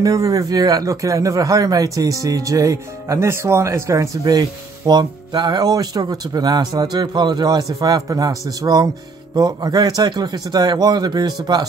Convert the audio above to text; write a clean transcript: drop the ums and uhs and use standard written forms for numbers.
Another review at looking at another homemade TCG, and this one is going to be one that I always struggle to pronounce, and I do apologise if I have pronounced this wrong, but I'm going to take a look at today at one of the booster packs.